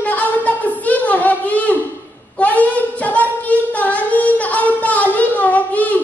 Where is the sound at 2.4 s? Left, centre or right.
Centre.